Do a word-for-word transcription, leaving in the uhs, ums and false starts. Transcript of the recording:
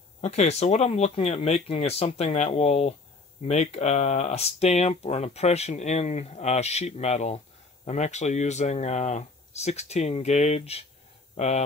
Okay, so what I'm looking at making is something that will make uh, a stamp or an impression in uh, sheet metal. I'm actually using uh, sixteen gauge uh,